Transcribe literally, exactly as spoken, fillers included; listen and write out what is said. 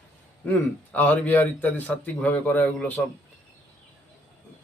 হুম, আহার বিহার ইত্যাদি সাত্ত্বিকভাবে করা, এগুলো সব।